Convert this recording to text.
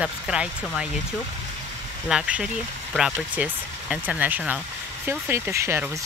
Subscribe to my YouTube, Luxury Properties International. Feel free to share with